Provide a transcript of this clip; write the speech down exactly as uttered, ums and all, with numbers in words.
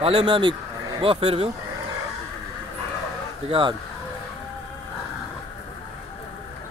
Valeu, meu amigo. Boa feira, viu? Obrigado.